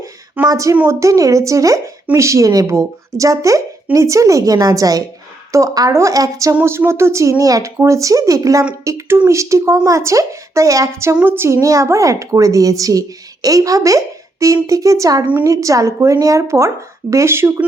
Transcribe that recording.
মাঝে মধ্যে নেড়েচেড়ে মিশিয়ে নেব যাতে নিচে লেগে না যায়। তো আরও 1 চামচ মতো চিনি অ্যাড করেছি, দেখলাম একটু মিষ্টি কম আছে, তাই 1 চামচ চিনি আবার অ্যাড করে দিয়েছি। এইভাবে 3 থেকে 4 মিনিট জাল করে নেওয়ার পর বেশ শুকনো।